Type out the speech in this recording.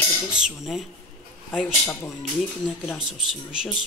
Abençoe, né? Aí o sabão em líquido, né? Graças ao Senhor Jesus.